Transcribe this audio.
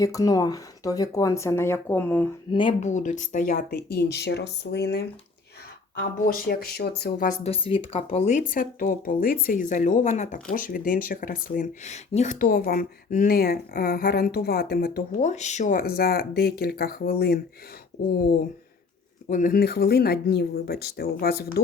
Вікно, то віконце, на якому не будуть стояти інші рослини. Або ж якщо це у вас досвідка полиця, то полиця ізольована також від інших рослин. Ніхто вам не гарантуватиме того, що за декілька хвилин, не хвилин, а днів, вибачте, у вас вдома.